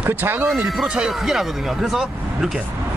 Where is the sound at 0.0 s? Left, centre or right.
Right.